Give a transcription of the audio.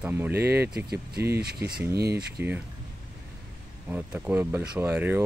Амулетики, птички, синички. Вот такой большой орел.